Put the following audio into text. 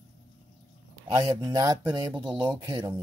I have not been able to locate them